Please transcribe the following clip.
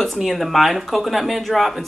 Puts me in the mind of Coconut Mint Drop. And